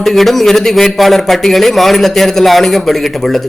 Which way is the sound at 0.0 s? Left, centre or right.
Centre.